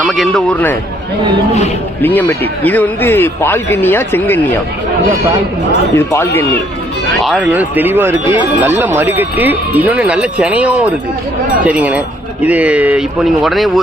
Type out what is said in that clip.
நமக்கு எந்த ஊர்னு? லிங்கம்பட்டி. இது வந்து பால் கன்னியா செங்கன்னியா? இது பால் கன்னி. ஆறு நல்ல தெளிவாக இருக்கு, நல்ல மடுக்கட்டு, இன்னொன்று நல்ல செனையும் இருக்கு. சரிங்கண்ணே. இது இப்போ நீங்கள் உடனே